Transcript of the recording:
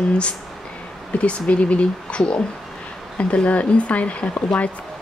It is really, really cool. And the inside have a white.